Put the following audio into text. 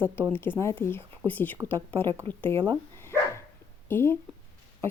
Затонкі, знаєте, їх в косічку так перекрутила. І ось.